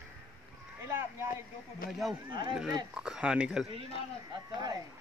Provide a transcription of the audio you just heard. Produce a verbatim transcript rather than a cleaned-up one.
हाँ निकल।